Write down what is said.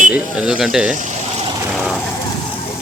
ఎందుకంటే.